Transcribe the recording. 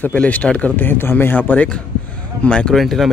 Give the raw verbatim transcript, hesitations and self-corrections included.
सबसे पहले स्टार्ट करते हैं तो हमें यहाँ पर एक माइक्रो एंटीना।